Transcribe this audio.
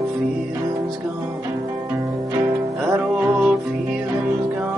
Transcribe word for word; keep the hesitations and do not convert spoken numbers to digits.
Feeling's gone. That old feeling's gone.